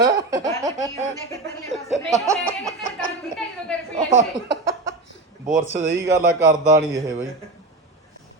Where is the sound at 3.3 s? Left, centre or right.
Centre.